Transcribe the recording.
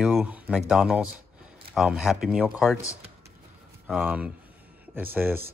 New McDonald's Happy Meal cards. It says